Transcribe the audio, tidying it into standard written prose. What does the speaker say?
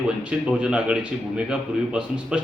वंचित बहुजन आघाडीची भूमिका पूर्वीपासून स्पष्ट.